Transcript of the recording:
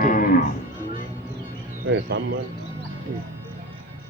30,000.